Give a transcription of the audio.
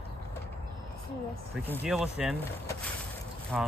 Let's do this. We can deal with him.